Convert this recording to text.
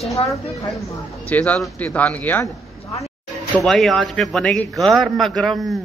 6-7 रोटी धान की आज। तो भाई आज पे बनेगी गर्मा गर्म।